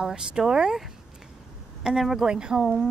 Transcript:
Dollar store. And then we're going home.